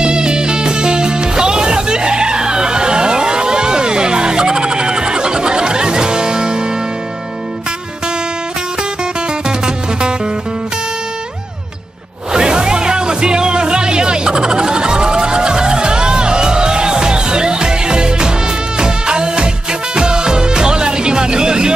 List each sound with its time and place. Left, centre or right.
0.0 s music: right
12.3 s music: right